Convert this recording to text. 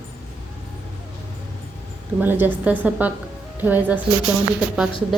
तुम्हाला जास्त असा पाक ठेवायचा असेल याच्यामध्ये तर पाकसुद्धा.